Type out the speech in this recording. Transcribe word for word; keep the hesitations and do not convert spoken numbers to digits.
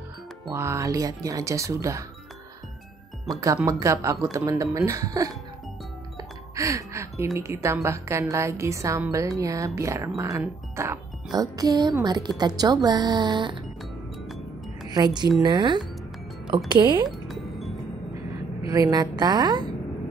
Wah, lihatnya aja sudah megap-megap aku teman-teman. Ini kita tambahkan lagi sambelnya biar mantap. Oke, mari kita coba. Regina, oke. Renata.